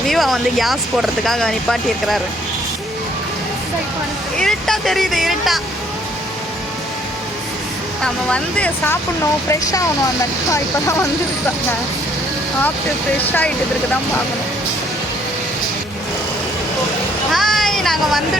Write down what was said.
விவா வந்து கேஸ் போடுறதுக்காக நிப்பாட்டி இருக்கிறாரு. இருட்டா தெரியுது, இருட்டா. நம்ம வந்து சாப்பிட்ணும், ஃப்ரெஷ் ஆகணும். அந்த அக்கா இப்போ தான் வந்துருக்காங்க. சாப்பிட்டு ஃப்ரெஷ் ஆகிட்டு பிறகு தான் பார்க்கணும். ஹாய், நாங்கள் வந்து.